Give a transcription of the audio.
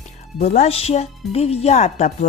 Була ще дев'ята.